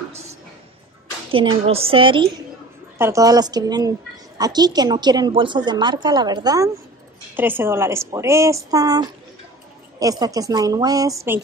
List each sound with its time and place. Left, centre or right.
1.3 s a woman's voice: centre